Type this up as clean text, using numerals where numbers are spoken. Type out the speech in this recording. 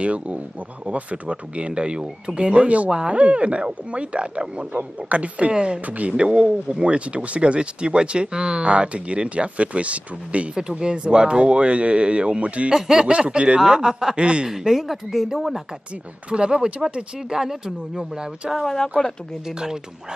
Oba ffe tuba tugendayo. Tugendeyo waali. Naye okumuyita ate omuntu omukulu, kati ffe tugendewo okumuwa ekiti, okusigaza ekitiibwa kye, ategeere nti affe twesitudde. Ffe tugenze. Gwate omuti wegusitukira ennyonyi. Naye nga tugendewo nakati tulabe bwe kiba tekigaane, tunoonye omulala, bwe kiba banakola tugende n'oli. Tumulabe.